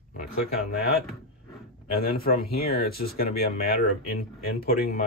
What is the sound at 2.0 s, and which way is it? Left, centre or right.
Speech, left.